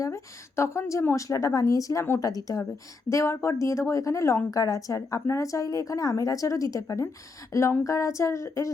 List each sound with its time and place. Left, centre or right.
0.0 s a woman's voice: left